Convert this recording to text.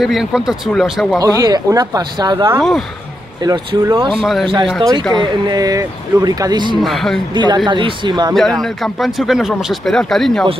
Qué bien, cuántos chulos, guapa. Oye, una pasada. Uf. De los chulos. Oh, madre mía, estoy chica. Lubricadísima, Ay, dilatadísima. Mira. Y ahora en el Campancho, ¿qué nos vamos a esperar, cariño? Pues